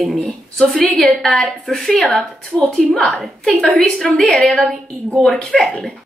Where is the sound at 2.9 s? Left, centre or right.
Left.